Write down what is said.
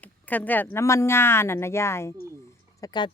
คันแต่น้ำมันงาน่ะนะยาย สกัด